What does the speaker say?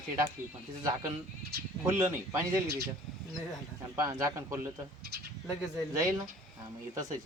टाकली, पण तिचं झाकण खोललं नाही, पाणी जाईल का त्याच्यात? नाही जाणार. आणि झाकण खोललं तर? लगेच जाईल. जाईल ना. हा, मग हे तसंच.